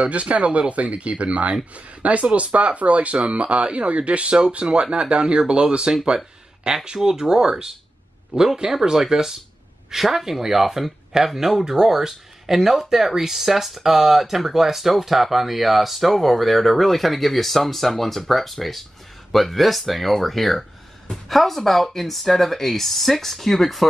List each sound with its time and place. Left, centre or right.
0.0 s speech: right
2.5 s speech: right
6.0 s speech: right
8.9 s speech: centre